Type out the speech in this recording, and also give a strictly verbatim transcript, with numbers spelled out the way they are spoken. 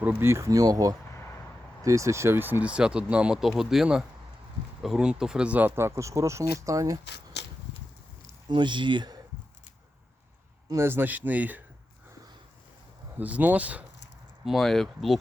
Пробіг в нього тисяча вісімдесят одна мотогодина. Грунтофреза також в хорошому стані. Ножі незначний знос. Має блок.